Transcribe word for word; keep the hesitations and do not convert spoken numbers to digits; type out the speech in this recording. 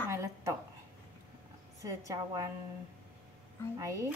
Mai letak secawan air.